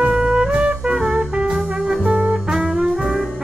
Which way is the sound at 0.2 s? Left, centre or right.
Right.